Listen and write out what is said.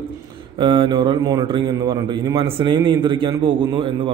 Neural monitoring എന്ന് പറഞ്ഞിട്ട് ഇനി മനസ്സിനെയും നിയന്ത്രിക്കാൻ പോകുന്നു എന്ന്.